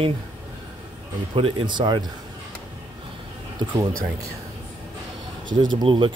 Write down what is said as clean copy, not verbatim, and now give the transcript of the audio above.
And you put it inside the coolant tank. So there's the blue liquid.